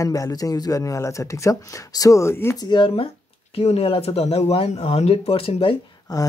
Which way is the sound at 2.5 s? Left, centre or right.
Left.